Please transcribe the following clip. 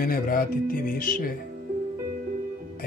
Mene vratiti više.